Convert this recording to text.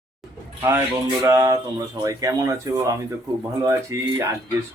High বন্ধুরা, তোমরা সবাই কেমন আছো? আমি তো খুব ভালো আছি। আজকে।